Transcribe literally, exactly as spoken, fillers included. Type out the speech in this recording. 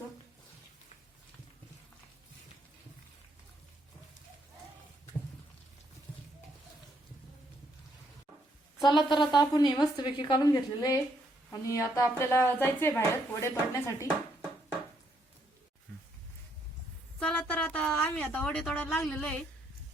चला तर आता आपण हे मस्तपैकी काढून घेतलेले आहे आणि आता आपल्याला जायचंय बाहेर वडे तोडण्यासाठी. चला तर आता आम्ही आता वडे तोडायला लागलेलो आहे.